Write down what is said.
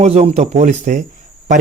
క్రోమోజోమ్తో పోలిస్తే.